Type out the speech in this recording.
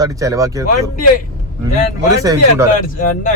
ചെലവാക്കി വണ്ടി ഒരു സേവിങ്സ് ഉണ്ടാവില്ല. എണ്ണ.